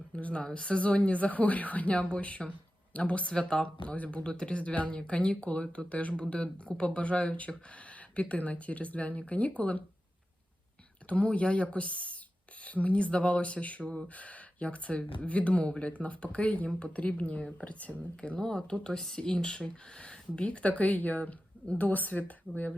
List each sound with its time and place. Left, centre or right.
0.2 s speech: left
11.1 s speech: left
18.3 s speech: centre; by 22.7 s left